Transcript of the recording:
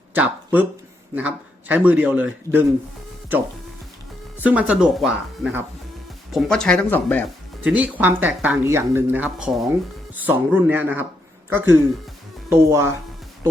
จับปุ๊บนะครับ ใช้มือเดียวเลย ดึงจบ ซึ่งมันสะดวกกว่านะครับ ผมก็ใช้ทั้งสองแบบ ทีนี้ความแตกต่างอีกอย่างหนึ่งนะครับของ 2 รุ่นนี้นะครับ ก็คือตัว